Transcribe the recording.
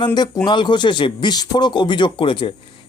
আনন্দে কুণাল ঘোষ এসে বিস্ফোরক অভিযোগ করেছে।